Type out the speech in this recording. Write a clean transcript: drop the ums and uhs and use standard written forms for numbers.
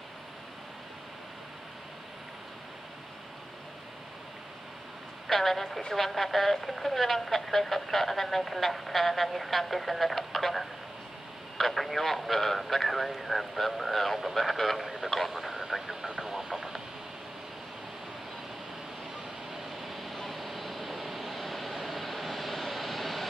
Skyway 221 Papa, continue along taxiway Foxtrot and then make a left turn and your stand is in the top corner. Continue on the taxiway and then on the left turn in the corner. Thank you, 221 Papa.